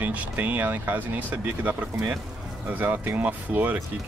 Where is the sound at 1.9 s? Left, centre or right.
Centre.